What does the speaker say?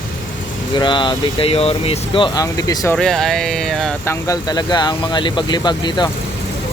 Grabe kay Yorme Isko. Ang Divisoria ay tanggal talaga ang mga libag-libag dito.